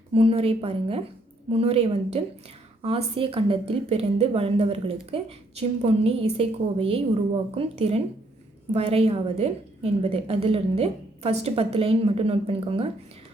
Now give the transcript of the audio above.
முன்னுரை பாருங்கள். முன்னுரை வந்துட்டு ஆசிய கண்டத்தில் பிறந்து வளர்ந்தவர்களுக்கு சிம்பொன்னி இசைக்கோவையை உருவாக்கும் திறன் வரையாவது என்பது. அதிலிருந்து ஃபஸ்ட்டு 10 லைன் மட்டும் நோட் பண்ணிக்கோங்க.